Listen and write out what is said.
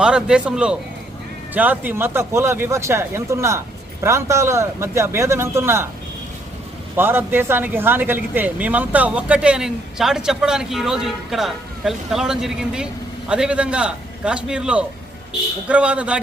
భారతదేశంలో జాతి, మత, కుల వివక్ష ఎంతున్నా, ప్రాంతాల మధ్య భేదం ఎంతున్నా, భారతదేశానికి హాని కలిగితే మేమంతా ఒక్కటే అని చాటి చెప్పడానికి ఈరోజు ఇక్కడ కలవడం జరిగింది. అదేవిధంగా కాశ్మీర్లో ఉగ్రవాద దాడి.